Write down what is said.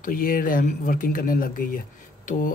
तो ये RAM working करने लग गई है। तो।